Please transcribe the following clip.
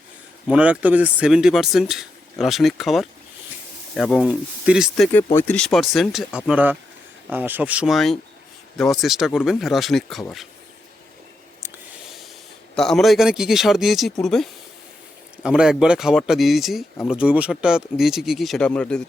মনে রাখতে হবে যে 70% রাসায়নিক খাবার এবং 30 থেকে 35% আপনারা সবসময় দেওয়ার চেষ্টা করবেন রাসায়নিক খাবার। তা আমরা এখানে কী কী সার দিয়েছি পূর্বে? আমরা একবারে খাবারটা দিয়ে দিয়েছি, আমরা জৈব সারটা দিয়েছি কী কী সেটা আমরা।